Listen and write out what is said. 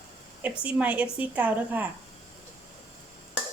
FC ใหม่ FC เก่าเด้อค่ะ